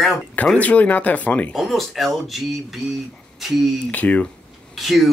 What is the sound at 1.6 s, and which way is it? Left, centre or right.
Speech, centre.